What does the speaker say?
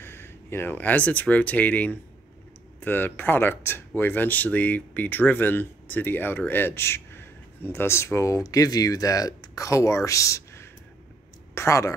You know, as it's rotating, the product will eventually be driven to the outer edge, and thus will give you that coarse product.